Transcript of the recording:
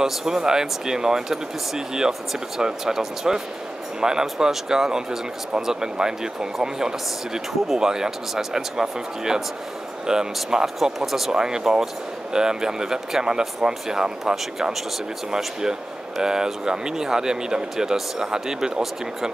101 G9 Tablet PC hier auf der CeBIT 2012. Mein Name ist Pascal und wir sind gesponsert mit mydeal.com hier und das ist hier die Turbo-Variante, das heißt 1,5 GHz Smart-Core-Prozessor eingebaut. Wir haben eine Webcam an der Front, wir haben ein paar schicke Anschlüsse, wie zum Beispiel sogar Mini-HDMI, damit ihr das HD-Bild ausgeben könnt.